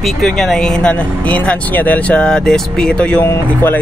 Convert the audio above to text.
PQ niya na i-enhance niya dahil sa DSP. Ito yung equalizer.